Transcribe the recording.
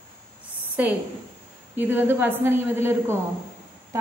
சரி, இது வந்து பசுங்கணிகம் எதில் இருக்கும்?